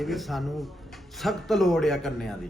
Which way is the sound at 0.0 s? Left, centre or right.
Centre.